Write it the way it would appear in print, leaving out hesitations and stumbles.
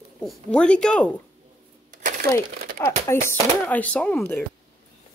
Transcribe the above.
Where'd he go? Like, I swear I saw him there.